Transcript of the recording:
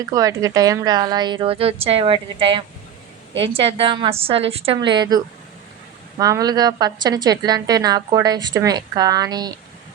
వాటికి టైం రాలా, ఈరోజు వచ్చాయి వాటికి టైం. ఏం చేద్దాం, అస్సలు ఇష్టం లేదు. మామూలుగా పచ్చని చెట్లు అంటే నాకు కూడా ఇష్టమే, కానీ.